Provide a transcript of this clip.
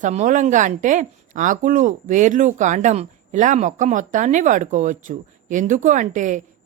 సమూలంగా అంటే ఆకులు, వేర్లు, కాండం ఇలా మొక్క మొత్తాన్ని వాడుకోవచ్చు. ఎందుకు అంటే